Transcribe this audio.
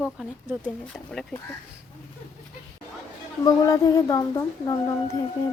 ওখানে 2-3 দিন, তারপরে ফিরবো। বগুলা থেকে দমদম, দমদম থেকে।